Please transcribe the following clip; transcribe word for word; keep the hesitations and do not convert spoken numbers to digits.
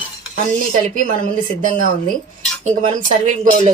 అన్నీ కలిపి మన ముందు సిద్ధంగా ఉంది. ఇంకా మనం సర్వింగ్ బౌల్లో.